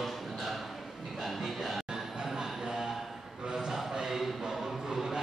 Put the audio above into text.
นะครับในการที่จะท่านอาจจะโทรศัพท์ไปบอกคุณครูก็ได้